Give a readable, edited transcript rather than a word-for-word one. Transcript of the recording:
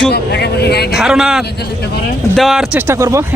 ধারণা দেওয়ার চেষ্টা করব।